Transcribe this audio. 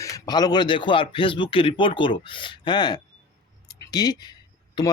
ভালো করে দেখো আর ফেসবুককে রিপোর্ট করো। হ্যাঁ, কি তোমার।